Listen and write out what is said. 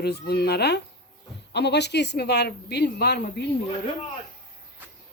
Bunlara. Ama başka ismi var mı bilmiyorum.